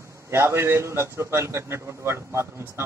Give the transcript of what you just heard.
50,000, 1,00,000 రూపాయలు కట్టినటువంటి వాళ్ళకి మాత్రం ఇస్తాం.